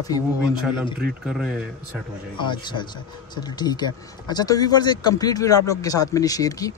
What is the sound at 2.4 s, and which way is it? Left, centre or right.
Speech, centre.